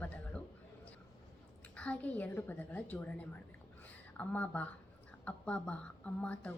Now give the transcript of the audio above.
ಪದಗಳು. ಹಾಗೆ ಎರಡು ಪದಗಳ ಜೋಡಣೆ ಮಾಡಬೇಕು. ಅಮ್ಮ ಬಾ, ಅಪ್ಪ ಬಾ, ಅಮ್ಮ ತಗೋ.